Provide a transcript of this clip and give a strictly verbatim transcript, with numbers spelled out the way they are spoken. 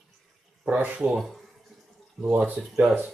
Прошло двадцать пять.